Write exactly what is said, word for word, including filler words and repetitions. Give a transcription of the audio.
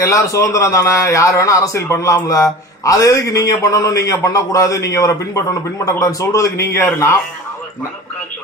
எல்லாரும் சுதந்திரம் தானே, யார் வேணா அரசியல் பண்ணலாம்ல. அது எதுக்கு நீங்க பண்ணணும், நீங்க பண்ணக்கூடாது, நீங்க அவரை பின்பற்றணும் பின்பற்றக்கூடாதுன்னு சொல்றதுக்கு நீங்க யாரு? நான் அவர் பண்ணக்கூடாதுன்னு.